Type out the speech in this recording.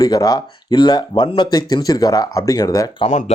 சொல்லியிருக்காரா இல்லை வன்மத்தை திணிச்சிருக்காரா அப்படிங்கிறத கமெண்ட்ல.